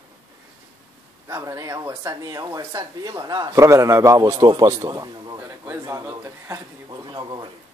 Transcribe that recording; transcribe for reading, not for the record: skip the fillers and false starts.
Dobro, ne, ovo je sad nije, ovo je sad bilo, znaš. Provereno je babo 100%. Ba. Ozbiljno govorim. Ja rekao, je znam o tebe, Ozbiljno govorim.